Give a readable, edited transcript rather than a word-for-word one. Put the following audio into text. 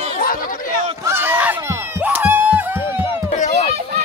Toca, toca a bola!